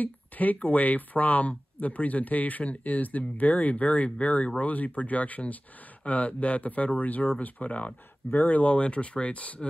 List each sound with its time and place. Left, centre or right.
0.0 s speech: left